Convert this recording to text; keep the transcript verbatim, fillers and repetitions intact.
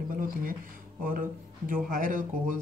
होती हैं और जो हायर अल्कोहल।